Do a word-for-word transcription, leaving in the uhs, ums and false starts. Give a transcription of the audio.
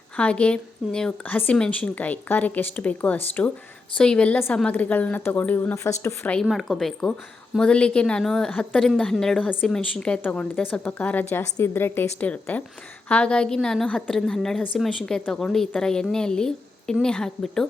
ಹಾಗೆ ನೀವು ಹಸಿಮೆಣ್ಸಿನ್ಕಾಯಿ ಖಾರಕ್ಕೆ ಎಷ್ಟು ಬೇಕೋ ಅಷ್ಟು. ಸೊ ಇವೆಲ್ಲ ಸಾಮಗ್ರಿಗಳನ್ನ ತೊಗೊಂಡು ಇವನ್ನ ಫಸ್ಟು ಫ್ರೈ ಮಾಡ್ಕೋಬೇಕು. ಮೊದಲಿಗೆ ನಾನು ಹತ್ತರಿಂದ ಹನ್ನೆರಡು ಹಸಿಮೆಣ್ಸಿನ್ಕಾಯಿ ತೊಗೊಂಡಿದ್ದೆ. ಸ್ವಲ್ಪ ಖಾರ ಜಾಸ್ತಿ ಇದ್ದರೆ ಟೇಸ್ಟ್ ಇರುತ್ತೆ. ಹಾಗಾಗಿ ನಾನು ಹತ್ತರಿಂದ ಹನ್ನೆರಡು ಹಸಿಮೆಣ್ಸಿನ್ಕಾಯಿ ತೊಗೊಂಡು ಈ ಥರ ಎಣ್ಣೆಯಲ್ಲಿ ಎಣ್ಣೆ ಹಾಕಿಬಿಟ್ಟು.